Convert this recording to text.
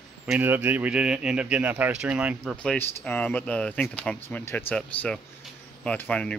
We did end up getting that power steering line replaced, but I think the pumps went tits up, so we'll have to find a new